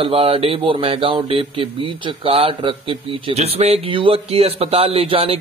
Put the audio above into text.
हलवाड़ा डेब और महगांव डेब के बीच car truck के पीछे, जिसमें एक युवक की अस्पताल ले जाने।